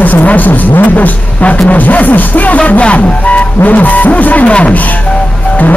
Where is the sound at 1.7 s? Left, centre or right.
Left.